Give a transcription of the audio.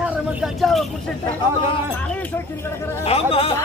கஞ்சாவை குடிச்சிட்டு தலையை சொக்கி கிடக்குற.